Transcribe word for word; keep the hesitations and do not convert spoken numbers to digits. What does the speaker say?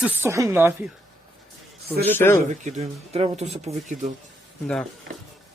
Це сон нафіг. Сири теж Лишили? Викидуємо. Треба то все повикидувати. Да.